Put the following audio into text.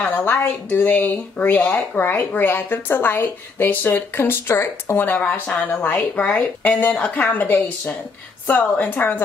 A light, do they react, right? Reactive to light. They should constrict whenever I shine a light, right? And then accommodation. So in terms